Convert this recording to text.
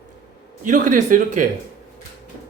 이렇게 돼 있어, 이렇게.